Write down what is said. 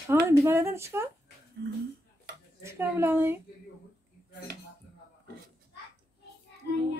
Hani biberlerden çıkar. Çıkar bu lahanayı.